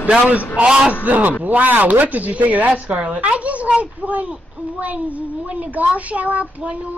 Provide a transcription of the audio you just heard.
That was awesome! Wow, what did you think of that, Scarlett? I just like when the girls show up, Wonder.